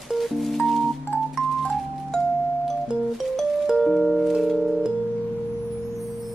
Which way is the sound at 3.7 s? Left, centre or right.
Centre.